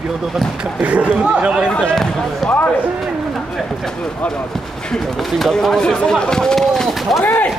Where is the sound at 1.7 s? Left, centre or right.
Left.